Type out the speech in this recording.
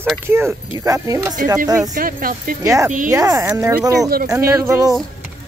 Those are cute. You must have got those. We've got about 50 of these. Yeah, and their little.